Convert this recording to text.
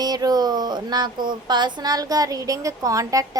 మీరు నాకు పర్సనల్గా రీడింగ్ కాంటాక్ట్.